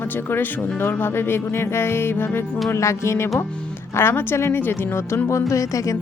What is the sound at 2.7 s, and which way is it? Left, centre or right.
Speech, left.